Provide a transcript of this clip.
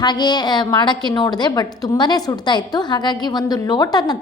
ಹಾಗೆ ಮಾಡೋಕ್ಕೆ ನೋಡಿದೆ, ಬಟ್ ತುಂಬಾ ಸುಡ್ತಾ ಇತ್ತು. ಹಾಗಾಗಿ ಒಂದು ಲೋಟನ.